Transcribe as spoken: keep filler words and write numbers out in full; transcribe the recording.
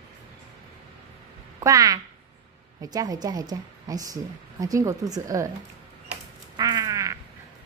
过来，回家，回家，回家，还是黄金狗肚子饿了啊。